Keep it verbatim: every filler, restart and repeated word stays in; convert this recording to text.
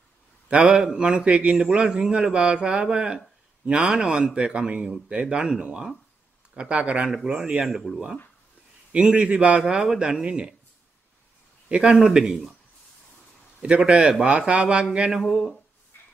තව මිනිසෙක් ඉන්න පුළුවන් සිංහල භාෂාව ඥානවන්තකමින් යුක්තයි, දන්නවා, කතා කරන්න පුළුවන්, ලියන්න පුළුවන්. ඉංග්‍රීසි භාෂාව දන්නේ නැහැ. ඒකත් නොදැනීම. එතකොට භාෂාවක් ගැන හෝ